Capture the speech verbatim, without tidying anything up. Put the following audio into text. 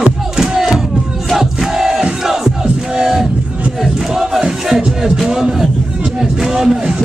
Transformers, Transformers.